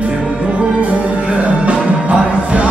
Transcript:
Не нужен, а я.